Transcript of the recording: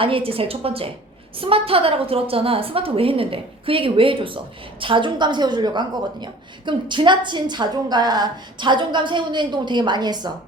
많이 했지, 제일 첫 번째. 스마트하다라고 들었잖아. 스마트 왜 했는데? 그 얘기 왜 해줬어? 자존감 세워주려고 한 거거든요. 그럼 지나친 자존감 세우는 행동을 되게 많이 했어.